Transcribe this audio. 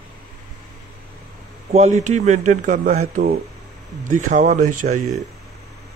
Quality maintain करना है तो दिखावा नहीं चाहिए।